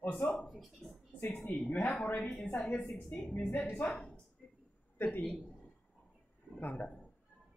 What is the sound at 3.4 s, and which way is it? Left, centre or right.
Speech, left.